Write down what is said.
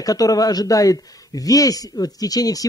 Которого ожидает весь, вот, в течение всего.